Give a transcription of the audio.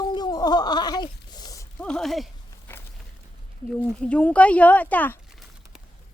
ยุงยุงโอ้ย โอ้ย ยุงยุงก็เยอะจ้ะ